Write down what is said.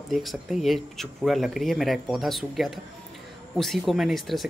देख सकते हैं ये जो पूरा लकड़ी है, मेरा एक पौधा सूख गया था, उसी को मैंने इस तरह से।